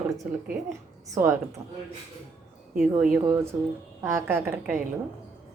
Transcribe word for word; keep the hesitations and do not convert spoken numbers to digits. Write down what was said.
రుచులకి స్వాగతం. ఇదిగో ఈరోజు ఆకాకరకాయలు.